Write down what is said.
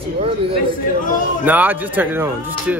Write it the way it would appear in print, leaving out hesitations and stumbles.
Nah, I just turned it on. Just chill.